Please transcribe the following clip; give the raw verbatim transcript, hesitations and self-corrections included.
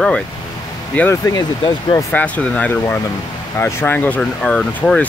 Grow it. The other thing is it does grow faster than either one of them. Uh, triangles are, are notorious.